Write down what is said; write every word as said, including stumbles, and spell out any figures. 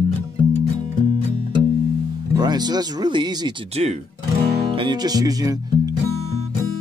Right, so that's really easy to do. And you're just using